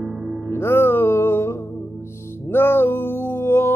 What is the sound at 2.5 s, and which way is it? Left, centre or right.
Music, left.